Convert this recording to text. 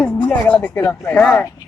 বিয়া গেলা দেখতে যাচ্ছে। হ্যাঁ।